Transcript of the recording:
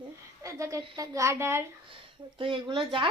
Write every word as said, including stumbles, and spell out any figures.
দেখো একটা গার্ডার। তো এগুলো যা।